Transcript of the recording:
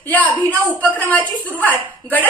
या अभिनव उपक्रमाची सुरुवात गडद.